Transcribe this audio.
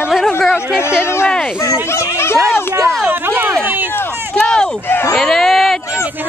Little girl kicked it away. Go, go, get it. Go. Get it.